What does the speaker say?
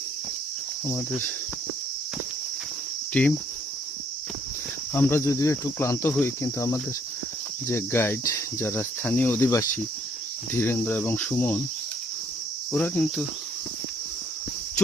আমাদের টিম, আমরা যদিও একটু ক্লান্ত হই, কিন্তু আমাদের যে গাইড যারা স্থানীয় অধিবাসী ধীরেন্দ্র এবং সুমন, ওরা কিন্তু।